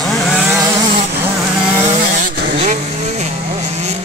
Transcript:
(no speech)